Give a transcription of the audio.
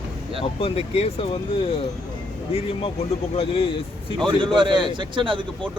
அப்போ இந்த கேஸை வந்து வீரியமாக கொண்டு போகக்கூடாது சொல்லி அவர் சொல்லுவாரு, செக்ஷன் அதுக்கு போட்டு.